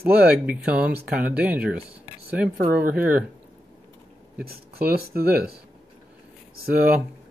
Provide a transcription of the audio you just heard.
Leg becomes kind of dangerous. Same for over here. It's close to this. So